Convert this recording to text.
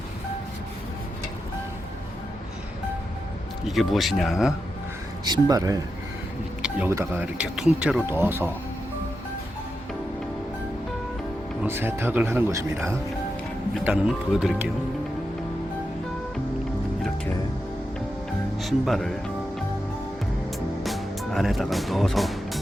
이게 무엇이냐? 신발을 여기다가 이렇게 통째로 넣어서 세탁을 하는 것입니다. 일단은 보여드릴게요. 이렇게 신발을 안에다가 넣어서.